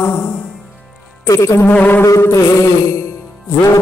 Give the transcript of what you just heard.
एक मोड़ पे वो।